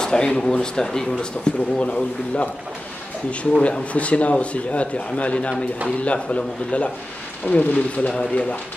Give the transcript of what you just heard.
ونستعينه ونستهديه ونستغفره ونعوذ بالله من شرور أنفسنا وسيئات أعمالنا، من يهده الله فلا مضل له ومن يضلل فلا هادي له.